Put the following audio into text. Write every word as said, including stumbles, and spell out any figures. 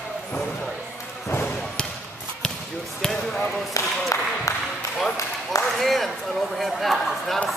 Throw the target. You extend your elbows to the target. Hard, hard hands on overhand pass. It's not a